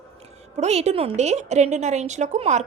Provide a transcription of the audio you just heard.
ఇప్పుడు ఇటు నుండి 2.5 ఇంచులకు మార్క్.